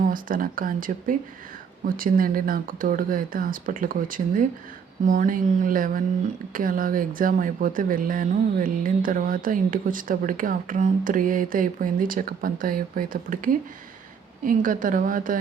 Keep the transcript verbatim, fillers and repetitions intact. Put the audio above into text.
వస్తానక్క అని చెప్పి వచ్చిందండి. నాకు తోడుగా అయితే హాస్పిటల్కి వచ్చింది. మార్నింగ్ లెవెన్కి అలాగ ఎగ్జామ్ అయిపోతే వెళ్ళాను. వెళ్ళిన తర్వాత ఇంటికి వచ్చేటప్పటికి ఆఫ్టర్నూన్ త్రీ అయితే అయిపోయింది. చెకప్ అంతా అయిపోయేటప్పటికి. ఇంకా తర్వాత.